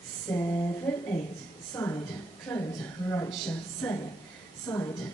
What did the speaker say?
7, 8, side, close, right chassé, side,